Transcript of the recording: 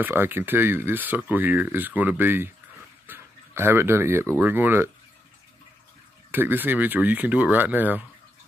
I can tell you that this circle here is going to be, I haven't done it yet, but we're going to take this image, or you can do it right now.